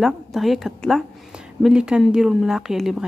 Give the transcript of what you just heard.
دغيا كتطلع. ملي كنديروا الملاقيه اللي بغينا.